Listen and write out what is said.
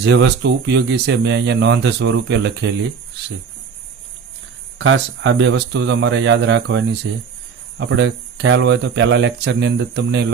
જે વસ્તુ ઉપયોગી છે મેં અહીંયા નોંધ સ્વરૂપે લખેલી છે. ખાસ આ બે વસ્તુ તમારે યાદ રાખવાની છે. આપણે ખ્યાલ હોય તો પહેલા લેક્ચરની અંદર તમને.